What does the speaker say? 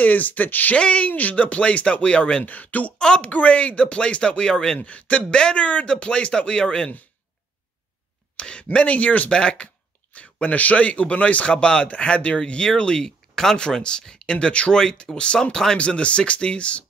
Is to change the place that we are in, to upgrade the place that we are in, to better the place that we are in. Many years back, when Neshei Ubenois Chabad had their yearly conference in Detroit, it was sometimes in the 60s.